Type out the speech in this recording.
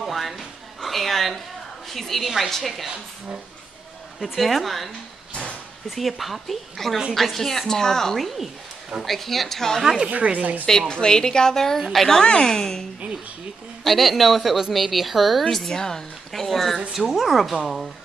One, and he's eating my chickens. This It's him? one. Is he a puppy? Or is he just a small breed? I can't tell. Hi, pretty. They play together. I don't. Hi. Ain't he cute though? I didn't know if it was maybe hers. He's young. That is adorable.